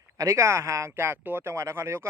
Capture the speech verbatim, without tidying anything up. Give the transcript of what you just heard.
อันนี้ก็ห่างจากตัวจังหวัดนครนายก